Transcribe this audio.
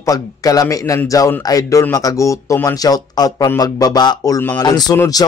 Pagkalami nan jaon, idol, makagutom man. Shout out from Magbabaol, mga lods. An sunod, shout